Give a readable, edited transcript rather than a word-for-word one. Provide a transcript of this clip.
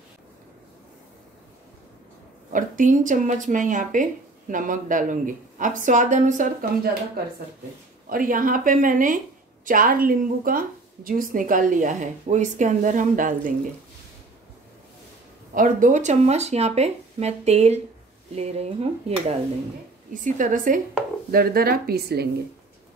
और 3 चम्मच मैं यहाँ पे नमक डालूंगी। आप स्वाद अनुसार कम ज़्यादा कर सकते हैं। और यहाँ पे मैंने 4 नींबू का जूस निकाल लिया है, वो इसके अंदर हम डाल देंगे। और 2 चम्मच यहाँ पे मैं तेल ले रही हूँ, ये डाल देंगे। इसी तरह से दरदरा पीस लेंगे।